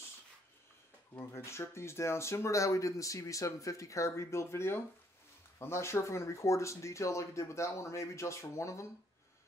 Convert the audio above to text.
We're going to go ahead and strip these down, similar to how we did in the CB750 carb rebuild video. I'm not sure if I'm going to record this in detail like I did with that one, or maybe just for one of them.